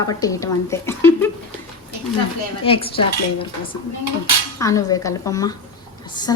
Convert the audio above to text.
కాబట్టి వేయటం అంతే. Extra flavour. Extra flavour కోసం. నువ్వే కలపమ్మా. అస్సలు.